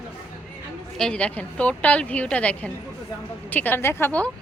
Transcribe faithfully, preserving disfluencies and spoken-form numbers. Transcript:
এই যে দেখেন, টোটাল ভিউটা দেখেন। ঠিক আছে, দেখাবো।